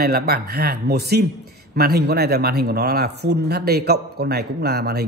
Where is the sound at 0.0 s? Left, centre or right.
Right.